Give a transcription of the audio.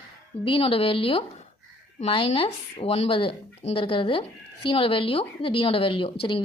பினோட value -9 இங்கே இருக்கிறது. சினோட value, இது டினோட வேல்யூ, சரிங்களா?